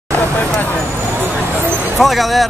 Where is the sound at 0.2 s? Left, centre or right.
Left.